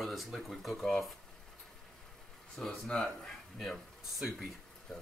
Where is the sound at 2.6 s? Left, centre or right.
Left.